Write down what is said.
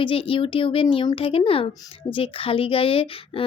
ওই যে ইউটিউবের নিয়ম থাকে না, যে খালি গায়ে।